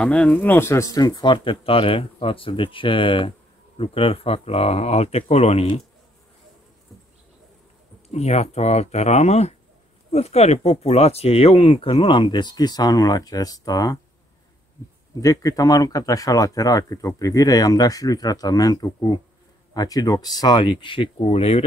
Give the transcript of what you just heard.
Nu o să strâng foarte tare față de ce lucrări fac la alte colonii. Iată o altă ramă. Văd că are populație. Eu încă nu l-am deschis anul acesta, decât am aruncat așa lateral câte o privire. I-am dat și lui tratamentul cu acid oxalic și cu uleiuri.